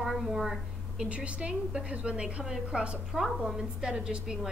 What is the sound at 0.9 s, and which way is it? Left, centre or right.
A woman's voice, right.